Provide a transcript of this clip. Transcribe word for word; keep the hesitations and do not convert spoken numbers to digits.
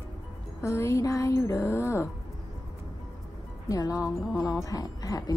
เฮ้ย ได้อยู่เด้อ เดี๋ยวลองลองลองแผลแผลเป็น